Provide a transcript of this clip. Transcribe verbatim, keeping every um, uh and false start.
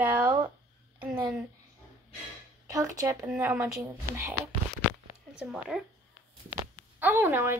Belle, and then Chocolate Chip, and they're all munching on some hay and some water. Oh no, I